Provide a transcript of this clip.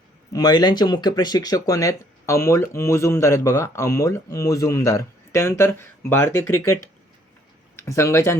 महिलांचे मुख्य प्रशिक्षक कोण आहेत? अमोल मुजुमदार आहेत बघा, अमोल मुजुमदार. त्यानंतर भारतीय क्रिकेट संघाच्या